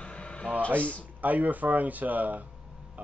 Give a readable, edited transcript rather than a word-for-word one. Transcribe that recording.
Are you referring to?